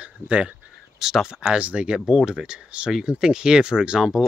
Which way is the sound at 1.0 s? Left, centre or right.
Centre.